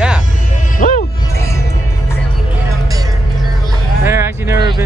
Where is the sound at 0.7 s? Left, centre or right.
Left.